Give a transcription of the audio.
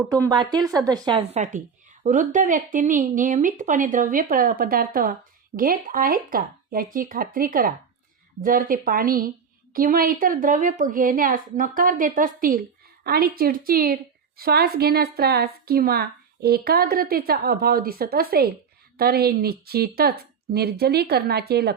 कुटुंबातील सदस्यांसाठी वृद्ध व्यक्तींनी नियमितपणे द्रव्य पदार्थ घेत आहेत का याची खात्री करा. जर ते पाणी किंवा इतर द्रव्य घेण्यास नकार देत असतील आणि चिडचिड, श्वास घेण्यास त्रास किंवा एकाग्रतेचा अभाव दिसत असेल, तर हे निश्चितच निर्जलीकरणाचे.